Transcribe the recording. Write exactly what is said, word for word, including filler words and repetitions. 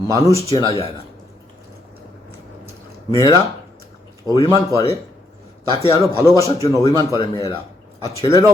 মানুষ চেনা যায় না। মেয়েরা অভিমান করে, তাতে আরও ভালোবাসার জন্য অভিমান করে মেয়েরা, আর ছেলেরাও।